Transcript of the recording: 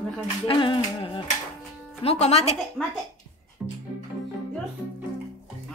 こんな感じで。うん。もうこ待て。待て。よし。